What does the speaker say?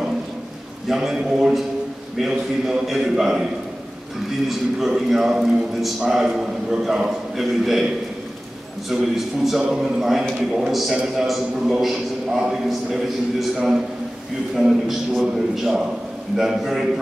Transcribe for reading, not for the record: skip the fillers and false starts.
Young and old, male, female, everybody continuously working out. We want to inspire everyone to work out every day. And so with this food supplement line and with all the seminars and promotions and articles and everything that is done, you've done an extraordinary job. And I'm very proud.